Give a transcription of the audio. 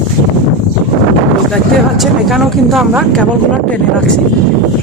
দেখতে পাচ্ছেন এখানেও কিন্তু আমরা কেবলগুলো টেনে রাখছি।